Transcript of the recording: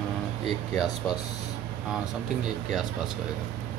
1 के आसपास, हाँ समथिंग 1 के आसपास होएगा।